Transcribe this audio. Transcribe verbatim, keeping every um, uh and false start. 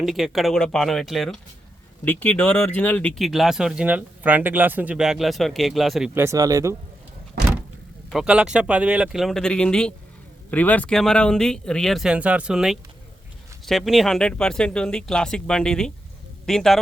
బండికి ఎక్కడ కూడా పాన పెట్టలేరు. Dickey door original, dickey glass original. Front glass నుంచి బ్యాక్ గ్లాస్ వరకు ఏ గ్లాస్ రీప్లేస్ కాలేదు. ఒక లక్ష పదివేల కిలోమీటర్ తిరిగింది. రివర్స్ కెమెరా ఉంది, రియర్ సెన్సార్స్ ఉన్నాయి. Stepney hundred percent ఉంది. క్లాసిక్ బండి ఇది. దీని తర్వాత.